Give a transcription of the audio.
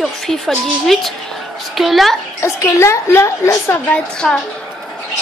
Sur FIFA 18, parce que là, ça va être.